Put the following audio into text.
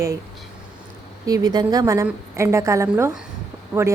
ఈ విధంగా మనం ఎండాకాలంలో.